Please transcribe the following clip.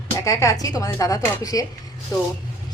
একা একা আছি, তোমাদের দাদা তো অফিসে, তো।